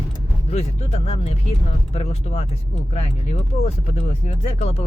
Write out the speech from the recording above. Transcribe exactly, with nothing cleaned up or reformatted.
Друзі, тут нам необхідно перелаштуватись у крайню ліву полосу, подивились ліве дзеркало.